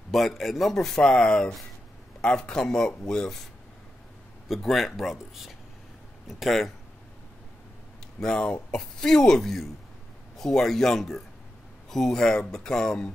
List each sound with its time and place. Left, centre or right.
0.1 s speech: centre
4.5 s speech: centre
8.2 s speech: centre